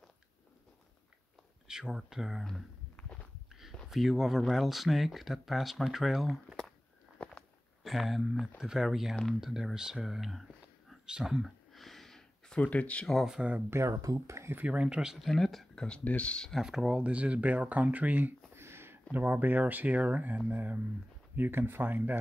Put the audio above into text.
Short view of a rattlesnake that passed my trail. And at the very end there is some footage of bear poop, if you're interested in it, because this, after all, this is bear country. There are bears here, and you can find